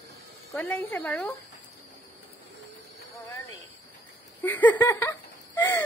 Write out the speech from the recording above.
ক'ত লাগিছে বাৰু?